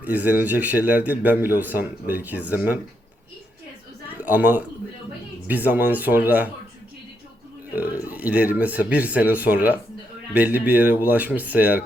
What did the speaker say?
İzlenilecek şeyler değil. Ben bile olsam belki izlemem. Ama bir zaman sonra ileri, mesela bir sene sonra belli bir yere ulaşmışsa eğer.